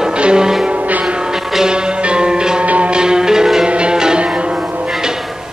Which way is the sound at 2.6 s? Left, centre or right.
Right.